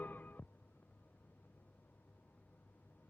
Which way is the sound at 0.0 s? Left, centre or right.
Left.